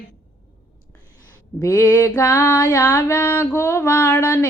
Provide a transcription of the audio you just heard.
ભેગા આવ્યા ગોવાળને.